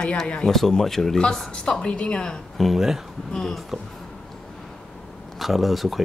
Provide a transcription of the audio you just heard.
Not so much already. Cause stop bleeding ah. There. Stop. Color also quite.